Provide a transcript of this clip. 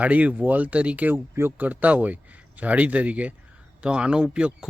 જાળી વોલ તરીકે ઉપયોગ કરતા હોય, જાળી તરીકે, તો આનો ઉપયોગ.